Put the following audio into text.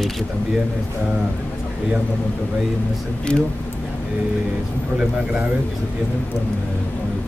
Que también está apoyando a Monterrey en ese sentido. Es un problema grave que se tiene con el